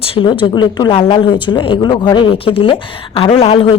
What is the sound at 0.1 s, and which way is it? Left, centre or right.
A woman's voice, left.